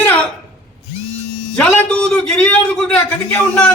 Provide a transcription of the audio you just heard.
ಜಲತೂದು ಗಿರಿಯೇರ್ದು ಕುಂದ್ರೆ ಕದಿಕೆ ಉಂಡ.